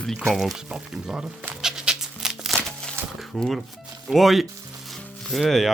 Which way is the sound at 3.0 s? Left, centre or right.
Right.